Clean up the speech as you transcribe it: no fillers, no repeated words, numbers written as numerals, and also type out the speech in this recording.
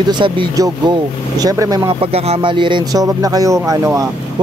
Dito sa video, go. Siyempre may mga pagkakamali rin. So wag na kayong ano.